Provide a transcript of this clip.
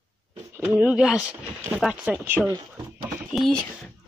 You guys, I've got something to show you. These.